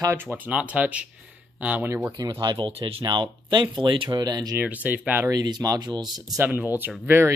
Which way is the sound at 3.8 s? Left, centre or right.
Centre.